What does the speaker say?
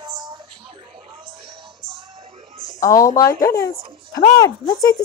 Oh my goodness. Come on, let's take the